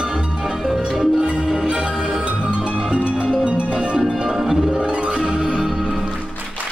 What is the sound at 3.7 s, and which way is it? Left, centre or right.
Music, right.